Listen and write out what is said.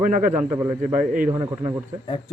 কবে নাগাদ জানতে পারলে যে বা এই ধরনের ঘটনা ঘটছে?